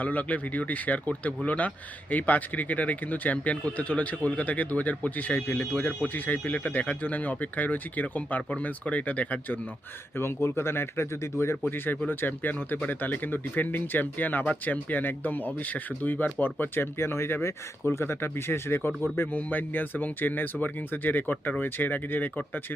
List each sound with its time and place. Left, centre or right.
0.0 s speech: left
10.2 s speech: left
11.6 s speech: left
19.3 s speech: left